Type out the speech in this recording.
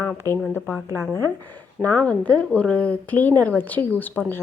அப்படின்னு வந்து பார்க்கலாங்க. நான் வந்து ஒரு க்ளீனர் வச்சு யூஸ் பண்ணுறேன்.